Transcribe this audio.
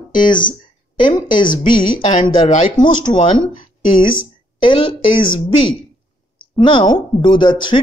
is MSB and the rightmost one is LSB. Now do the three